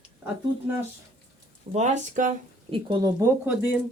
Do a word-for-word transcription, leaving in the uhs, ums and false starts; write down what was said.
А тут наш Васька і колобок один.